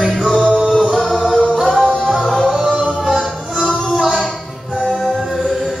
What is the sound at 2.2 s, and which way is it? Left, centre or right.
Music, centre.